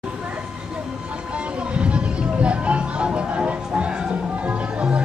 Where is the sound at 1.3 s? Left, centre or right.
Right.